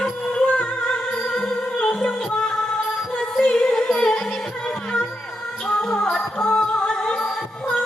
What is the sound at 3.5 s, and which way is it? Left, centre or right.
Music, centre.